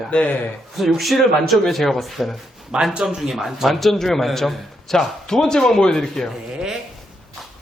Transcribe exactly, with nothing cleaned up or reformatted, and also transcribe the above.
네. 그래서 욕실을 만점이에요, 제가 봤을 때는. 만점 중에 만점. 만점 중에 만점. 네. 자, 두 번째 방 보여드릴게요. 네.